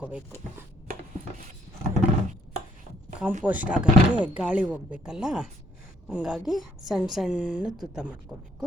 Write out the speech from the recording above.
ಮಾಡ್ಕೋಬೇಕು. ಕಾಂಪೋಸ್ಟ್ ಆಗೋಕ್ಕೆ ಗಾಳಿ ಹೋಗಬೇಕಲ್ಲ, ಹಾಗಾಗಿ ಸಣ್ಣ ಸಣ್ಣ ತೂತ ಮಾಡ್ಕೋಬೇಕು.